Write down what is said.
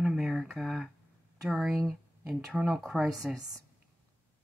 America during internal crisis.